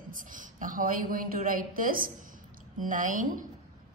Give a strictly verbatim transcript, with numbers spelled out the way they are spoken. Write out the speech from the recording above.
Now how are you going to write this? nine.